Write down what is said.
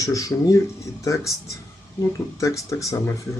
Шумів і текст. Ну, тут текст так само фігурує.